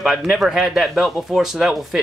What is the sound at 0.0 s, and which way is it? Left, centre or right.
Speech, centre.